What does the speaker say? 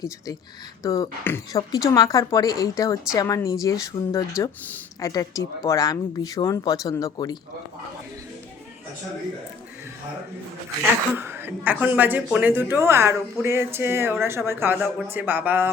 কিছুতেই। তো সব কিছু মাখার পরে এইটা হচ্ছে আমার নিজের সৌন্দর্য, একটা টিপ পরা আমি ভীষণ পছন্দ করি। এখন বাজে 1:45, আর ওপরে হচ্ছে ওরা সবাই খাওয়া দাওয়া করছে, বাবা।